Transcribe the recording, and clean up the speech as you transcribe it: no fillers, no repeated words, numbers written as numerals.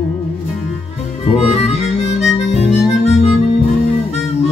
For you.